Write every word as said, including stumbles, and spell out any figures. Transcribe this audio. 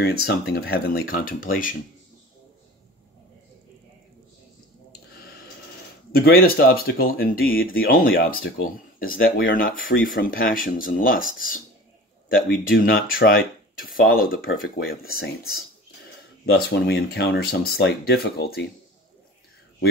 Something of heavenly contemplation. The greatest obstacle, indeed the only obstacle, is that we are not free from passions and lusts, that we do not try to follow the perfect way of the saints. Thus, when we encounter some slight difficulty, we